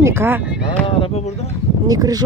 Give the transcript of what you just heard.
Ha, araba burada. Не крыжовник.